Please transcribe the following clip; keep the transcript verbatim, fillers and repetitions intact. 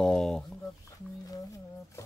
반갑습니다.